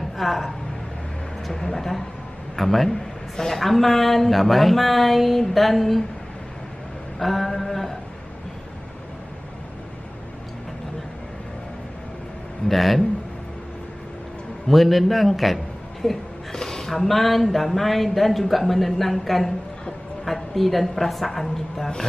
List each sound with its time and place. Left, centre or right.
0.2 s speech: centre
1.5 s a woman's voice: centre
3.3 s a woman's voice: centre
3.6 s speech: centre
7.2 s a woman's voice: centre
12.6 s speech: centre
14.7 s a man's voice: centre
16.5 s a woman's voice: centre